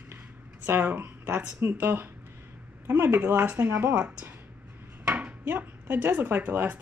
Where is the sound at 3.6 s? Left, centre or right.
Right.